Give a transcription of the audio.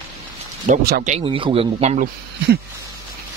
Đốt sao cháy nguyên cái khu rừng một mâm luôn.